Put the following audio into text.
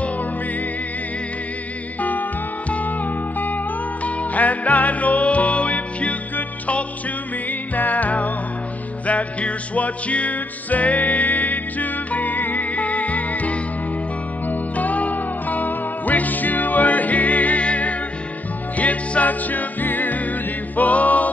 Me. And I know if you could talk to me now, that here's what you'd say to me. Wish you were here. It's such a beautiful